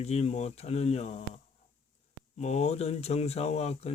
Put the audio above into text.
알지 못하느냐. 모든 정사와.